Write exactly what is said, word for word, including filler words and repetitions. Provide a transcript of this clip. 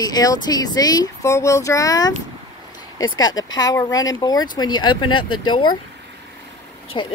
L T Z four-wheel drive. It's got the power running boards when you open up the door. Check